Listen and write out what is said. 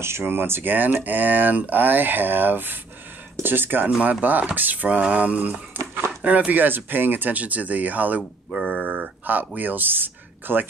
Once again, and I have just gotten my box from, I don't know if you guys are paying attention to the Hollywood or Hot Wheels collector.